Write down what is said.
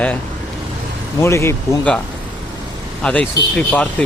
மூலிகை பூங்கா, அதை சுற்றி பார்த்து.